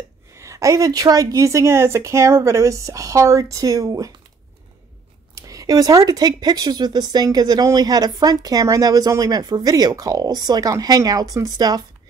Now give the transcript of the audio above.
I even tried using it as a camera, but it was hard to take pictures with this thing because it only had a front camera and that was only meant for video calls, like on Hangouts and stuff.